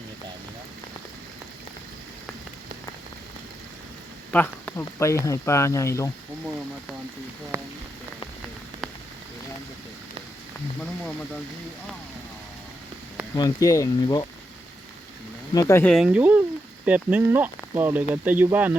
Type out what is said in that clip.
ปะ เอาไปให้ปลาใหญ่ลง ผมเมือมาตอนตี 2 มันเมือมาตอนที่ อ้อ หว่างแจ้งนี่บ่ มันก็แห้งอยู่แป๊บนึงเนาะ เว้าเลยก็แต่อยู่บ้าน